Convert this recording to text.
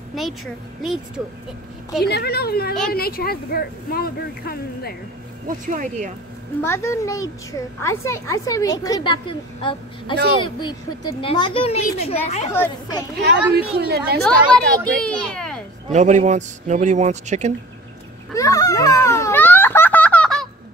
Nature leads to it. You never know if Mother Nature has the bird, mama bird coming there. What's your idea? Mother Nature. I say we put it back in up. I say we put the nest. Mother Nature could How do we clean the nest? Nobody cares. Nobody wants chicken? No! No!